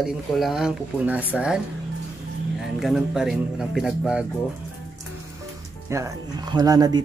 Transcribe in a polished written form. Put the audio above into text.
Alin ko lang pupunasan. Yan, ganun pa rin, walang pinagbago. Yan, wala na dito.